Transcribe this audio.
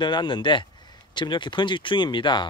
넣어놨는데 지금 이렇게 번식 중입니다.